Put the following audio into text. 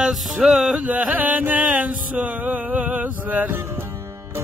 Söylenen sözler.